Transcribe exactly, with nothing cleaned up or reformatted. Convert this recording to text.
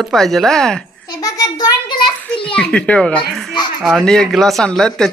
पाहिजे ना. हे बघा, दोन ग्लास पिली आणि. हे बघा, आणि एक ग्लास आणलाय.